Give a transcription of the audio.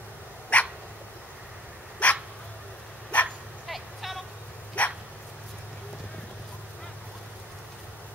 Hey, Tunnel.